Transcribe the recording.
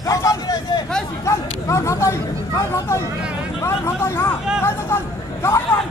चल चल, पैर उठाता ही, पैर उठाता ही, पैर उठाता ही, हाँ चल चल।